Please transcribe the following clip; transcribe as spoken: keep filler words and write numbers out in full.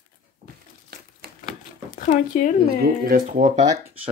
Tranquille, Let's go. Il mais. Reste trois packs.